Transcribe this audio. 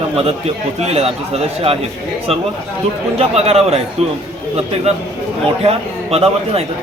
मदत पोचलेले आहेत, आमचे सदस्य आहेत, सर्व तुटपुंजा पगारावर आहेत. प्रत्येकजण मोठ्या पदावरती नाही तर.